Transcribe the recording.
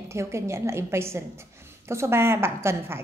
Thiếu kiên nhẫn là impatient. Câu số 3, bạn cần phải.